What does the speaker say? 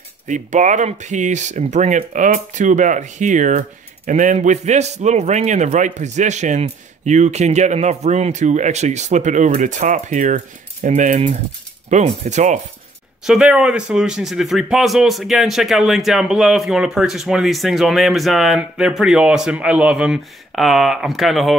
The bottom piece and bring it up to about here. And then with this little ring in the right position, you can get enough room to actually slip it over the top here, and then boom, it's off. So there are the solutions to the three puzzles. Again, check out the link down below if you want to purchase one of these things on Amazon. They're pretty awesome. I love them. I'm kind of